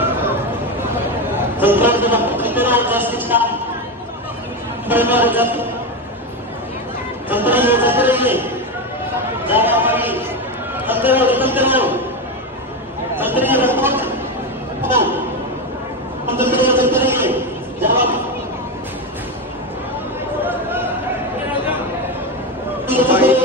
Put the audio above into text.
चलते रहिए, चलते रहिए, चलते रहिए, चलते रहिए, चलते रहिए, चलते रहिए।